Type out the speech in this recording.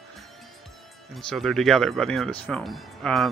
And so they're together by the end of this film.